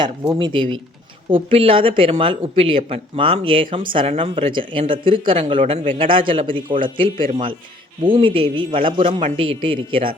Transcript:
பூமி தேவி. ஒப்பில்லாத பெருமாள் உப்பிலியப்பன். மாம் ஏகம் சரணம் விரஜ என்ற திருக்கரங்களுடன் வெங்கடாஜலபதி கோலத்தில் பெருமாள். பூமி தேவி வலப்புறம் மண்டியிட்டு இருக்கிறார்.